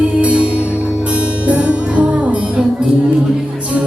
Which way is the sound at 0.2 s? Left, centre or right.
Right.